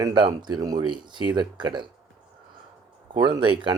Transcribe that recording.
இரண்டாம் திருமொழி சீதக்கடல். குழந்தை.